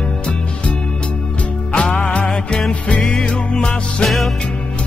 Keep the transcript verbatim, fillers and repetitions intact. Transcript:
I can feel myself.